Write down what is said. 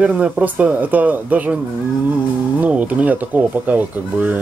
Наверное, просто это даже, ну, вот у меня такого пока вот как бы.